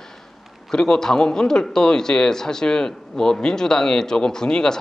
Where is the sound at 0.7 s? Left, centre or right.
Left.